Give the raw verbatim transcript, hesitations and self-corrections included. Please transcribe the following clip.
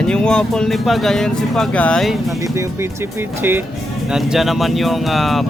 Yung waffle ni Pagay, ayan si Pagay. Nandito yung Pichi Pichi. Nandyan naman yung ah,